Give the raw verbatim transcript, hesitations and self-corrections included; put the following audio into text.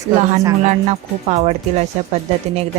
लहान मुलांना खूप आवडतील अशा पद्धतीने एकदा.